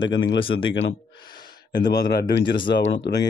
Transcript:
എന്തൊക്കെ നിങ്ങൾ ശ്രദ്ധിക്കണം, എന്തുമാത്രം അഡ്വഞ്ചറസ് ആവണം തുടങ്ങിയ.